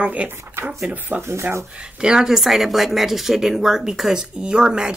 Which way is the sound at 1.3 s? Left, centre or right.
Right.